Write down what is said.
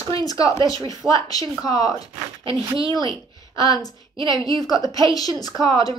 Masculine's got this reflection card and healing. And, you know, you've got the patience card and